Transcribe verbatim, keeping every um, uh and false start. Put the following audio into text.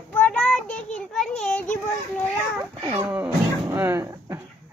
परदेखि पनि हेरिबस्नु ल।